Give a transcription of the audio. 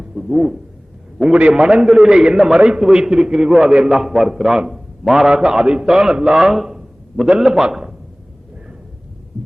சுதூர். உங்களுடைய மனங்களிலே என்ன மறைத்து வைத்திருக்கிறீர்களோ அதை அல்லாஹ் பார்க்கிறான். மாறாக அதைத்தான் அல்லாஹ் முதல்ல பார்க்கிறான்.